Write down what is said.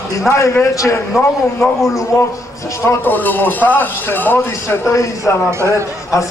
И най-вече много, много любов, защото любовта ще води света и занапред. А